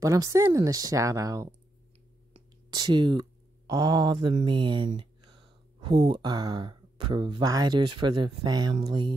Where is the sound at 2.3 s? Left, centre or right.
Centre.